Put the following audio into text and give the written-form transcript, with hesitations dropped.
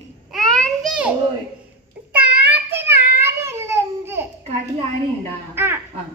കാട്ടിൽ ആനയുണ്ടാ? ആ.